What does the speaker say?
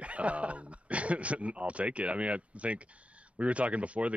I'll take it. I mean, I think we were talking before the